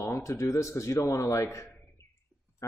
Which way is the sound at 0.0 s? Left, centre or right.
Left.